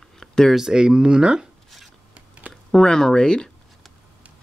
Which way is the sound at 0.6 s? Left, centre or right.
Centre.